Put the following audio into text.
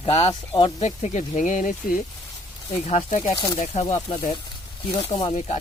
গাছ অর্ধেক থেকে ভেঙে এনেছি। এই ঘাসটাকে এখন দেখাবো আপনাদের কীরকম আমি।